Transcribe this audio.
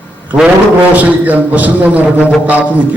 Road cross ചെയ്യാൻ ബസ്സിൽ നിന്ന് ഇറങ്ങുമ്പോൾ കാത്തു നിൽക്കും.